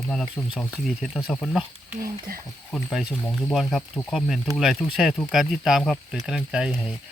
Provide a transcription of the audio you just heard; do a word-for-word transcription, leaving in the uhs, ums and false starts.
มารับชมสองชีวิตเฮ็ดเนาะสาวฝนเนาะ แม่นจ้ะ ขอบคุณไปสมองสุบอนครับทุกคอมเมนต์ทุกไลค์ทุกแชร์ทุกการติดตามครับเป็นกำลังใจให้